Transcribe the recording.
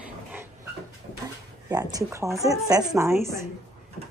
Yeah, two closets. That's nice.